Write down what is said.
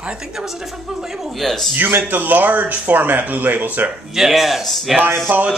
I think there was a different Blue Label. Yes. You meant the large format Blue Label, sir. Yes. Yes. My apologies.